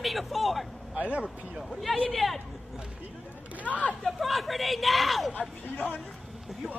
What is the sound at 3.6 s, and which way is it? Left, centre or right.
Speech, left.